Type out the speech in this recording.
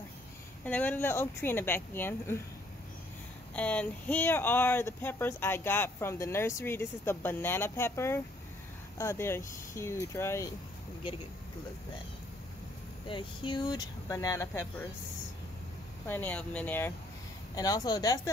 And I got a little oak tree in the back again. And here are the peppers I got from the nursery. This is the banana pepper. They're huge, right? Get a good look at that. They're huge banana peppers. Plenty of them in there. And also, that's the